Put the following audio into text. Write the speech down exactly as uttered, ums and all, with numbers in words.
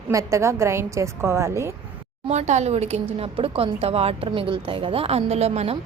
మెత్తగా గ్రైండ్ చేసుకోవాలి. టమోటాలు ఉడికించినప్పుడు కొంత వాటర్ మిగులుతాయి కదా, అందులో మనం.